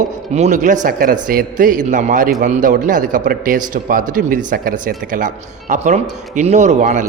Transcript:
3 kilo சர்க்கரை சேர்த்து இந்த மாதிரி வந்த உடனே அதுக்கப்புறம் டேஸ்ட்டு பார்த்துட்டு மீதி சர்க்கரை சேர்த்துக்கலாம். அப்புறம் இன்னொரு வானல்.